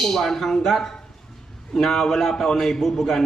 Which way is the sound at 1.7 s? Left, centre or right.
Centre.